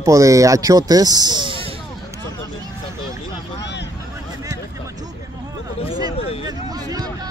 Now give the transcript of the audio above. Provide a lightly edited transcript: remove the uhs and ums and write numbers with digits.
De Achotes.